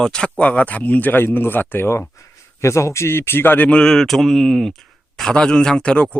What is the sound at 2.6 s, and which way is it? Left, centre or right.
Speech, left.